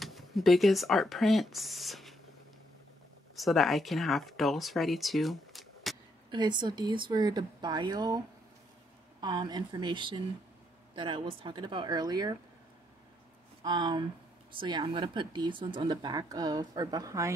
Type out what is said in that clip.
Biggest art prints so that I can have those ready too. Okay, so these were the bio information that I was talking about earlier. So yeah, I'm gonna put these ones on the back of or behind.